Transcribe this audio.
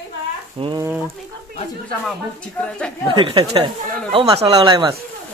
Masih bersama Muji Krecek. Oh, Mas, oleh-oleh, Mas.